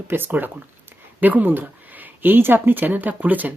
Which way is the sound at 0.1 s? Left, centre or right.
Right.